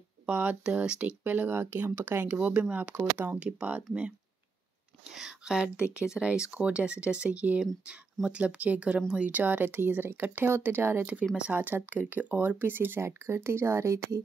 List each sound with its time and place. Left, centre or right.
0.3 s speech: right
1.2 s speech: right
5.1 s speech: centre; by 11.0 s right
11.0 s speech: centre; by 14.2 s right